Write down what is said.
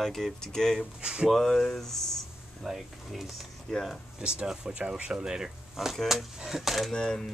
I gave to Gabe was like these. Yeah. This stuff, which I will show later. Okay. And then.